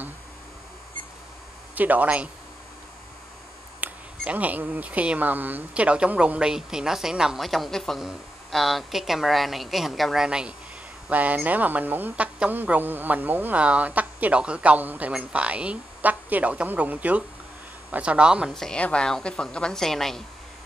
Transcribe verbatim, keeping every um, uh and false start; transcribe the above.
Chế độ này. Chẳng hạn khi mà chế độ chống rung đi thì nó sẽ nằm ở trong cái phần uh, cái camera này, cái hình camera này. Và nếu mà mình muốn tắt chống rung, mình muốn uh, tắt chế độ khử cong thì mình phải tắt chế độ chống rung trước, và sau đó mình sẽ vào cái phần cái bánh xe này.